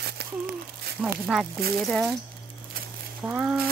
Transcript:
Uma de madeira. Tá.